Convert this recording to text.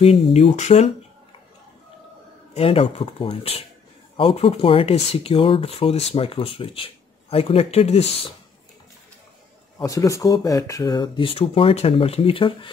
Neutral and output point. Output point is secured through this microswitch. I connected this oscilloscope at these 2 points and multimeter.